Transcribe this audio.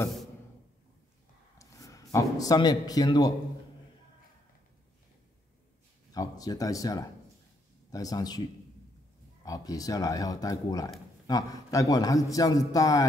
好，上面偏弱，好，直接带下来，带上去，好，撇下来，然后带过来。那带过来，它是这样子带。